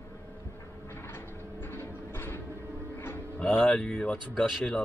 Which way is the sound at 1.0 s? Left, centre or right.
Left.